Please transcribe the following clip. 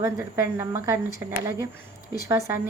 భగవంతుడిపైన నమ్మకాన్ని ఉంచండి. అలాగే విశ్వాసాన్ని.